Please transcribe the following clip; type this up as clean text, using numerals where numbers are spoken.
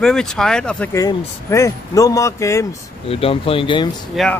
Very tired of the games. Hey, no more games. You're done playing games? Yeah.